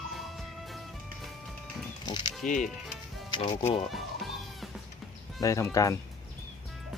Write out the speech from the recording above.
โอเค เราก็ได้ทำการ